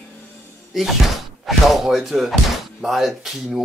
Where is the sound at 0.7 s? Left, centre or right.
Centre.